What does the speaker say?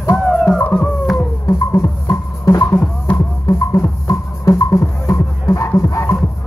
(no speech)